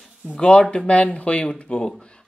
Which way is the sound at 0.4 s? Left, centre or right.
Left.